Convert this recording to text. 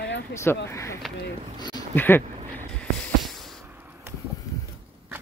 So.